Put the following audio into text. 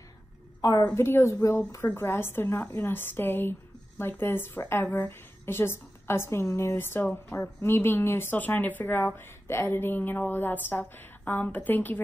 Our videos will progress. They're not gonna stay like this forever. It's just us being new still, or me being new, still trying to figure out the editing and all of that stuff. But thank you very